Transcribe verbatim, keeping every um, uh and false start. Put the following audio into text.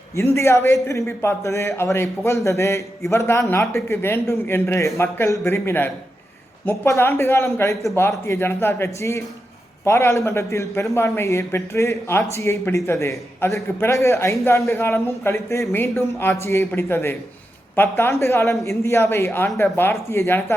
இந்தியாவே திரும்பி பார்த்தது, அவரை புகழ்ந்தது. இவர்தான் நாட்டுக்கு வேண்டும் என்று மக்கள் விரும்பினர். முப்பது ஆண்டு காலம் கழித்து பாரதிய ஜனதா கட்சி பாராளுமன்றத்தில் பெரும்பான்மையை பெற்று ஆட்சியை பிடித்தது. அதற்கு பிறகு ஐந்தாண்டு காலமும் கழித்து மீண்டும் ஆட்சியை பிடித்தது. பத்தாண்டு காலம் இந்தியாவை ஆண்ட பாரதிய ஜனதா.